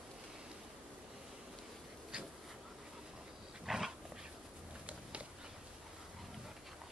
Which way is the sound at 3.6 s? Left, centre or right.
Centre.